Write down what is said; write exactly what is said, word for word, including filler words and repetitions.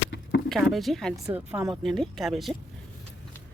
Cabbage heads form అవుతుందండి cabbage.